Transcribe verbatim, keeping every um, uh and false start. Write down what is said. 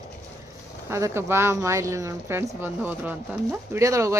ಅದಕ್ಕೆ ಬಾ ಅಮ್ಮ, ಇಲ್ಲಿ ನನ್ನ ಫ್ರೆಂಡ್ಸ್ ಬಂದು ಹೋದರು ಅಂತಂದು ವಿಡಿಯೋದೊಳಗೆ.